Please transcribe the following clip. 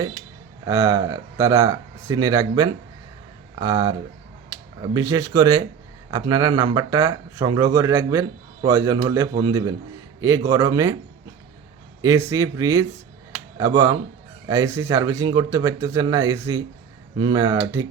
তারা চিনে রাখবেন। আর বিশেষ করে আপনারা নাম্বারটা সংগ্রহ করে রাখবেন, প্রয়োজন হলে ফোন দিবেন। এ গরমে এসি, ফ্রিজ এবং এসি সার্ভিসিং করতে পারতেছেন না, এসি ঠিক।